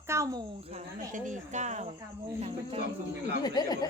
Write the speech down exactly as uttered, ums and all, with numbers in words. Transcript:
เก้าโมงค่ะ มันจะดีเก้า สองทุ่มยังลำเลยจะบอก